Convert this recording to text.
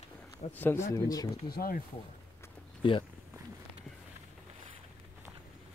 That's exactly what it was designed for. Yeah.